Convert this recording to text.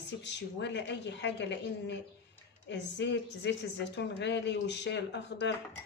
اسيبش ولا اي حاجة، لأن الزيت، زيت الزيتون غالي والشاي الأخضر.